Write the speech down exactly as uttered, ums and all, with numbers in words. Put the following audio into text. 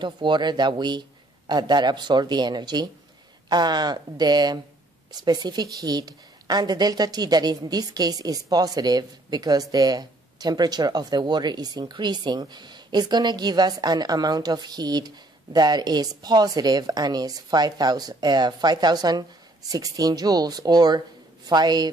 Of water that we uh, that absorb the energy, uh, the specific heat, and the delta T that in this case is positive because the temperature of the water is increasing, is gonna give us an amount of heat that is positive and is five thousand, uh, five thousand sixteen joules or five.